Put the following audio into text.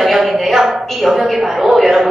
영역인데요. 이 영역이 바로 여러분.